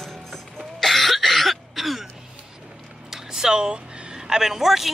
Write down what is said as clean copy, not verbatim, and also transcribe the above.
So I've been working.